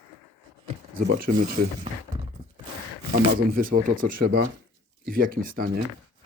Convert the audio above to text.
Zobaczymy, czy Amazon wysłał to, co trzeba i w jakim stanie.